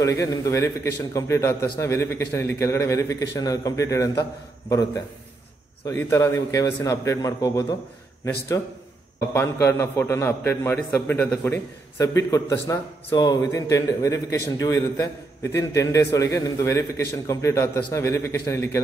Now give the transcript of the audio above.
ಒಳಗೆ ನಿಮ್ಮದು verification complete ಆದ ತಕ್ಷಣ ವೆರಿಫಿಕೇಶನ್ ಇಲ್ಲಿ ಕೆಳಗಡೆ ವೆರಿಫಿಕೇಶನ್ ಕಂಪ್ಲೀಟೆಡ್ ಅಂತ ಬರುತ್ತೆ. ಸೊ ಈ ಥರ ನೀವು ಕೆವೈಸಿನ ಅಪ್ಡೇಟ್ ಮಾಡ್ಕೋಬೋದು. ನೆಕ್ಸ್ಟು ಪಾನ್ ಕಾರ್ಡ್ನ ಫೋಟೋನ ಅಪ್ಡೇಟ್ ಮಾಡಿ ಸಬ್ಮಿಟ್ ಅಂತ ಕೊಡಿ. ಸಬ್ಮಿಟ್ ಕೊಟ್ಟ ತಕ್ಷಣ so within 10 verification due ಇರುತ್ತೆ. ವಿತಿನ್ 10 ಡೇಸ್ ಒಳಗೆ ನಿಮ್ಮದು ವೆರಿಫಿಕೇಶನ್ ಕಂಪ್ಲೀಟ್ ಆದ ತಕ್ಷಣ ವೆರಿಫಿಕೇಶನ್ ಇಲ್ಲಿ ಕೆಳಗಡೆ.